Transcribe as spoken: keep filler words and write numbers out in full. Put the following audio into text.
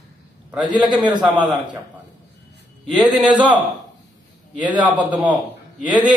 ప్రజలకి మీరు సమాధానం చెప్పాలి. ఏది నిజం, ఏది అబద్ధమో, ఏది.